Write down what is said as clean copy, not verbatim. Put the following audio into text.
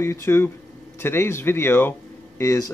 YouTube. Today's video is